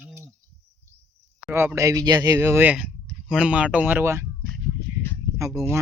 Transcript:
તો આપણે આવી ગયા છે હવે વણમાં આટો મારવા. આપણું વણ.